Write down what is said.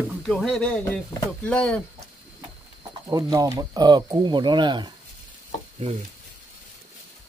Kuv tso hej peb, kuv tso lej. Nó cú một nó nè. Ừ.